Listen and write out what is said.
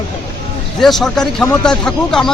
যে সরকারি ক্ষমতায় থাকুক।